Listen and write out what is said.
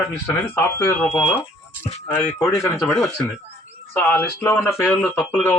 List అనేది software రూపంలో అది క్రోడీకరించబడి వచ్చింది. సో ఆ లిస్ట్లో ఉన్న పేర్లు తప్పులుగా.